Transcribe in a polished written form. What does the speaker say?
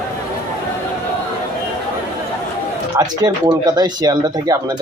আজকের কলকাতায় শিয়ালদা থেকে আপনাদের।